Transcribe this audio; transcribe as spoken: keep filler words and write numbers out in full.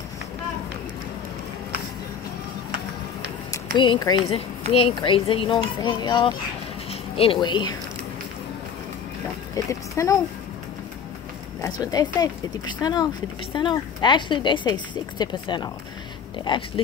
We ain't crazy. We ain't crazy. You know what I'm saying, y'all? Anyway, fifty percent off. That's what they say. fifty percent off. fifty percent off. Actually, they say sixty percent off. They actually